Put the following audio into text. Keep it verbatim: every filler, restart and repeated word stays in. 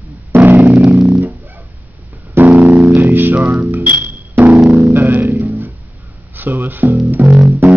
B, A sharp, A. So it's.